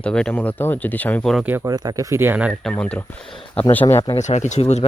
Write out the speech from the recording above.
তবে এটা মূলত যদি স্বামী পরকীয়া করে তাকে ফিরিয়ে আনার একটা মন্ত্র। আপনার স্বামী আপনাকে ছাড়া কিছুই বুঝবে।